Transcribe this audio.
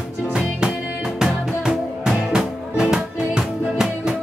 Cha-ching, it ain't about the bling, bling.